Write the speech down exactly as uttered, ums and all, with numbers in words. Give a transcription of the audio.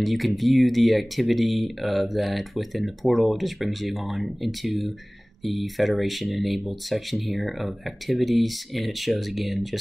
You can view the activity of that within the portal. It just brings you on into the Federation enabled section here of activities, and it shows again just